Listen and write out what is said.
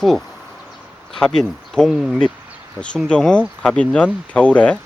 후 갑인 동립, 숭종 후 갑인년 겨울에.